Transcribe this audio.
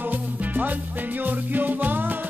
Al Señor Jehová.